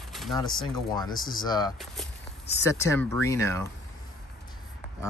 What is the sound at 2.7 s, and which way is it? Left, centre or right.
Speech, centre.